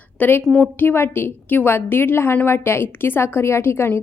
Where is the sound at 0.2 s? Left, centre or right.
Left.